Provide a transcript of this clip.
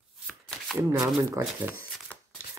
Im Namen Gottes.